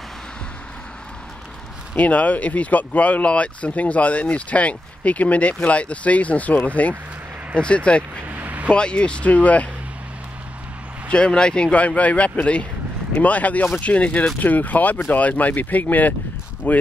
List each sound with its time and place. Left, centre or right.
2.0 s speech: left
8.4 s a sound: right
8.6 s speech: left
11.1 s speech: centre; by 16.8 s left